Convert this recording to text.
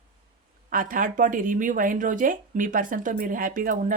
ఆ third party remove అయిన రోజే మీ పర్సన్తో మీరు హ్యాపీగా ఉన్నారు.